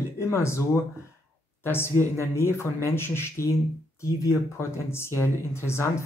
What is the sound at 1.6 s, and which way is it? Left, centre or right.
Speech, left.